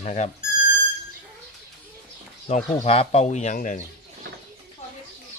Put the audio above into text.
นะครับ น้องผู้ผาเป่าอีหยังเดี๋ยวนี้